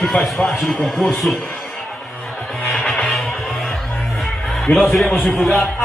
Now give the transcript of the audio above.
Que faz parte do concurso. E nós iremos divulgar.